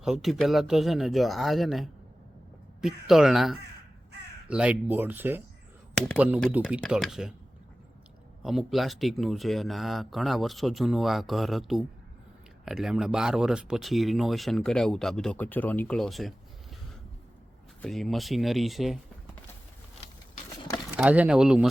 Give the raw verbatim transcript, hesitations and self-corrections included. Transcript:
સૌથી પહેલાં તો છે ને, જો આ છે ને પિત્તળના લાઇટ બોર્ડ છે, ઉપરનું બધું પિત્તળ છે, અમુક પ્લાસ્ટિકનું છે. અને આ ઘણા વર્ષો જૂનું આ ઘર હતું, એટલે એમણે બાર વર્ષ પછી રિનોવેશન કરાવ્યું તો આ બધો કચરો નીકળ્યો છે. પછી મશીનરી છે. આ છે ને ઓલું.